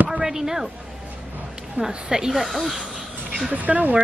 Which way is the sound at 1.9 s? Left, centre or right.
Centre.